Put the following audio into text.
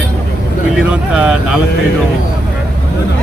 ಇಲ್ಲಿರುವಂಥ ನಾಲ್ಕೈದು.